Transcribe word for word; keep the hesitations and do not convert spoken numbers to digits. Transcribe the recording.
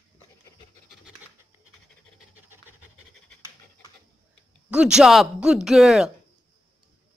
Good job, good girl.